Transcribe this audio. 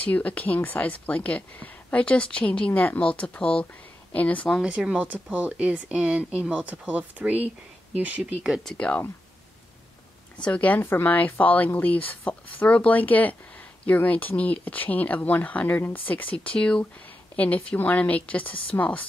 To a king size blanket by just changing that multiple, and as long as your multiple is in a multiple of 3, you should be good to go. So again, for my Falling Leaves throw blanket, you're going to need a chain of 162, and if you want to make just a small